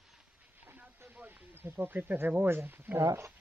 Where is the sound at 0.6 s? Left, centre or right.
Right.